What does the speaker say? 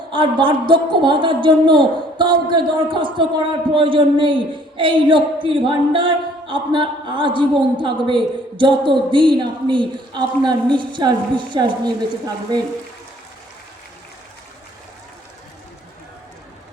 আর বার্ধক্য ভাতার জন্য কাউকে দরখাস্ত করার প্রয়োজন নেই। এই লক্ষ্মীর ভাণ্ডার আপনার আজীবন থাকবে, যতদিন আপনি আপনার নিঃশ্বাস বিশ্বাস নিয়ে বেঁচে থাকবেন।